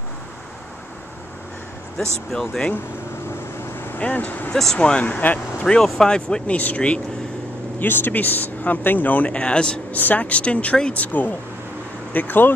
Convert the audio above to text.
This building and this one at 305 Whitney Street used to be something known as Saxton Trade School. It closed.